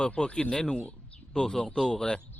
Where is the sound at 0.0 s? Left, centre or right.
Left.